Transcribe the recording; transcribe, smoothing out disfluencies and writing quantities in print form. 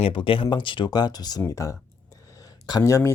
회복에 한방치료가 좋습니다. 감염이